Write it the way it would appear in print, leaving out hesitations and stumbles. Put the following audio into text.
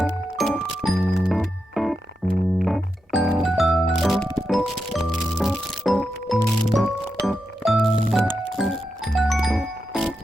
(no speech)